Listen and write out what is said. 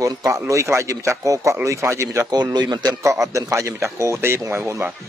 កក់លុយក្លាយជាម្ចាស់គោកក់លុយក្លាយជាម្ចាស់គោលុយមិនទាន់កក់អត់ទាន់ក្លាយជាម្ចាស់គោទេពុកម៉ែបងប្អូនបាទ។